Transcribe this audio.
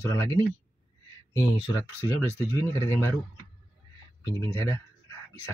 Angsuran lagi nih. Nih surat persetujuan udah setuju nih kredit yang baru. Pinjemin saya dah. Nah, bisa.